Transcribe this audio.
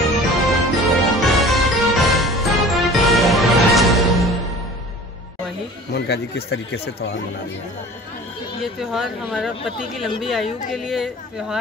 मोनिका जी, किस तरीके से त्यौहार मना रही हैं? ये त्यौहार हमारा पति की लंबी आयु के लिए त्यौहार।